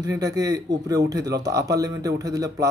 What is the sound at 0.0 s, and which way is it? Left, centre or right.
A man's voice, centre.